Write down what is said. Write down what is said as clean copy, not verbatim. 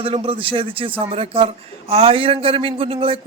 പ്രതിഷേധിച്ച് സമരക്കാർ 1000 കരിമീൻ കുഞ്ഞുങ്ങളെ.